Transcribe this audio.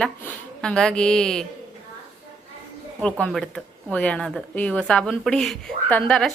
ಹಾಗಾಗಿ ಉಳ್ಕೊಂಬಿಡ್ತು ಒಗ್ಯಾಣದು. ಇವು ಸಾಬೂನು ಪುಡಿ ತಂದಾರ.